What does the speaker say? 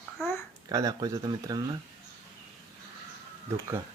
काय दाखवायचं होतं मित्रांना? धुकं.